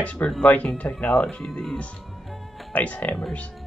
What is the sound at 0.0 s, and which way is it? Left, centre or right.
Speech, left.